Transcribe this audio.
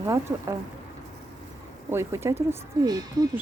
Багато, а ой, хочуть рости. І тут.